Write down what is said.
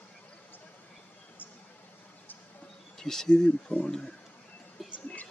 Do you see them, Paula?